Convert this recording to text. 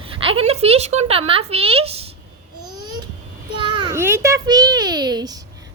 আর এখানে ফিশ কোনটা মা? ফিশ এইটা ফিশ।